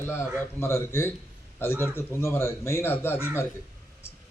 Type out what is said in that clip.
எல்லாம் வேப்ப மரம் இருக்குது, அதுக்கடுத்து புங்க மரம் இருக்குது. மெயினாக அதுதான் அதிகமாக இருக்குது.